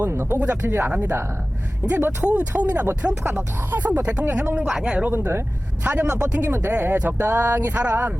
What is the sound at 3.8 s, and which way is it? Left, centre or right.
Speech, right.